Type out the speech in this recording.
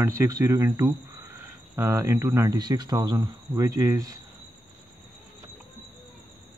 60 into 96,000, which is